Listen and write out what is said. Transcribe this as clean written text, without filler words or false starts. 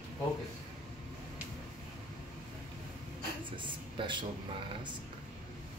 Focus. It's a special mask.